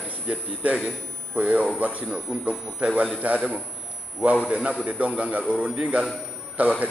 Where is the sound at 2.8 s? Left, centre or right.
Right.